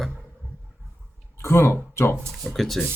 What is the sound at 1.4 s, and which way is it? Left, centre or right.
Speech, left.